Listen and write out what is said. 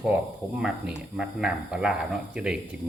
ชอบผมมักนี่มักน้ำปลาร้าเนาะจะได้กิน